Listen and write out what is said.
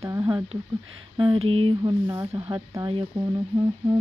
تكرهوا الناس حتى يكونوا۔